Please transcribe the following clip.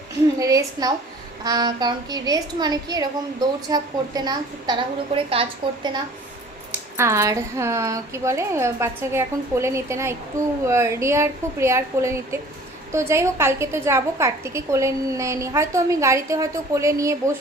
Rest নাও। কারণ কি rest মানে কি এরকম দৌড়ঝাঁপ করতে না, খুব তাড়াহুড়ো করে কাজ করতে না, আর কি বলে বাচ্চাকে এখন কোলে নিতে না, একটু রেয়ার, খুব রেয়ার কোলে নিতে। তো যাই হোক, কালকে তো যাবো, কার্তিকে কোলে নেয়নি, হয়তো আমি গাড়িতে হয়তো কোলে নিয়ে বসবো।